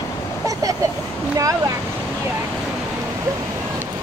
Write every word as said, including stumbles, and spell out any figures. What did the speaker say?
No, actually, actually.